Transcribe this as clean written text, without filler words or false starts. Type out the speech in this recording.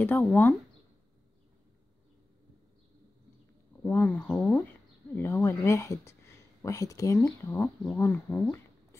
كده 1 1 whole اللي هو الواحد، واحد كامل اهو 1 whole.